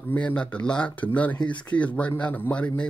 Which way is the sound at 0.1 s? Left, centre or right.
Centre.